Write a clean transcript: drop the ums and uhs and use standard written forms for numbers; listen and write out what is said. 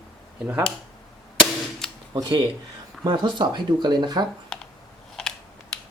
เห็นไหมครับ โอเค มาทดสอบให้ดูกันเลยนะครับ